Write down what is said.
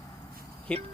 Hip.